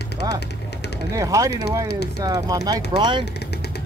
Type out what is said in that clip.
And there hiding away is my mate Brian.